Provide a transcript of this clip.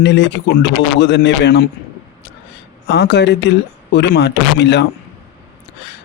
മുന്നിലേക്ക് കൊണ്ടുപോവുക തന്നെ വേണം. ആ കാര്യത്തിൽ ഒരു മാറ്റവുമില്ല.